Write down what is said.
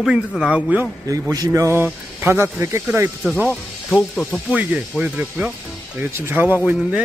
무빙도 나오고요. 여기 보시면 반사틀에 깨끗하게 붙여서 더욱더 돋보이게 보여드렸고요. 여기 지금 작업하고 있는데.